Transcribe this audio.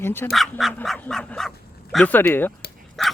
괜찮아. 일로 와봐, 일로 와봐. 몇 살이에요?